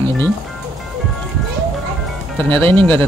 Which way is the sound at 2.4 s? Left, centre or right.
Centre.